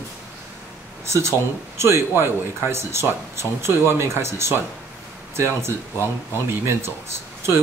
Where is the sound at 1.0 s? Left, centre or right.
Right.